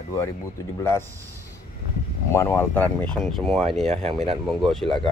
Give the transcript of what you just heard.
2017, manual transmission semua ini ya. Yang minat monggo silakan.